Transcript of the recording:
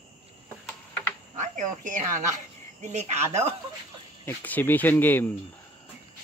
Ay, okay na na. Delikado. Exhibition game.